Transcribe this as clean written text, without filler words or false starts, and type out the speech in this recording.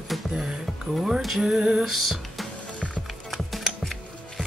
Look at that, gorgeous.